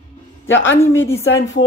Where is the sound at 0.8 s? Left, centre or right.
Centre.